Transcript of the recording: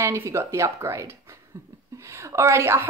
And if you got the upgrade. Alrighty, I